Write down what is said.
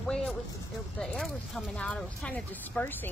The way the air was coming out, it was kind of dispersing.